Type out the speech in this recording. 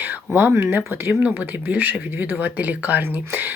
Вам не потрібно буде більше відвідувати лікарні.